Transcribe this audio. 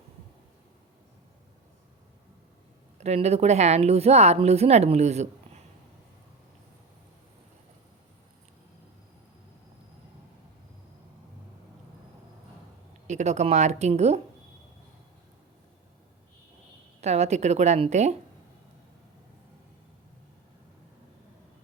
రెండోది కూడా hand loose, arm loose, నడుము లూజు. ఇక్కడ ఒక మార్కింగు, తర్వాత ఇక్కడ కూడా అంతే.